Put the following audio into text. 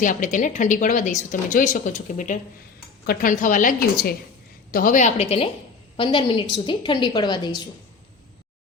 આપણે તેને ઠંડી પડવા દઈશું. તમે જોઈ શકો છો કે બેટર કઠણ થવા લાગ્યું છે. તો હવે આપણે તેને 15 મિનિટ સુધી ઠંડી પડવા દઈશું.